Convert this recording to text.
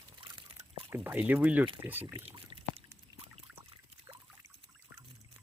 বাইলে বুইলে উঠতেছি দেখি।